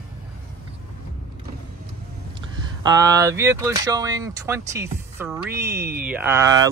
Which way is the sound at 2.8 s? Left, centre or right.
Centre.